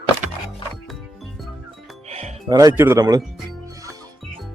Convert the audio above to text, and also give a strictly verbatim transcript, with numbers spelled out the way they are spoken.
അങ്ങനെ അയച്ചെടുത്തിട്ട് നമ്മള്.